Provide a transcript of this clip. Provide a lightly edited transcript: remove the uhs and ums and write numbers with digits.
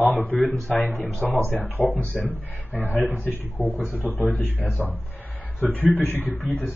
Warme Böden sein, die im Sommer sehr trocken sind, dann halten sich die Krokusse dort deutlich besser. So typische Gebiete.